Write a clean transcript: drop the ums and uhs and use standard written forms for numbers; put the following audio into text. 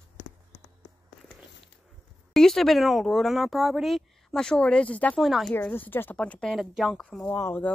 There used to have been an old road on our property. I'm not sure where it is. It's definitely not here. This is just a bunch of abandoned junk from a while ago.